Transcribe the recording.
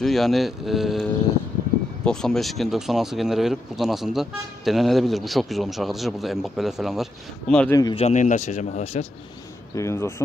Yani 95 gen, 96 genlere verip buradan aslında denenebilir. Bu çok güzel olmuş arkadaşlar. Burada Mbappe'ler falan var. Bunlar dediğim gibi canlı yayında açacağım arkadaşlar. Bilginiz olsun.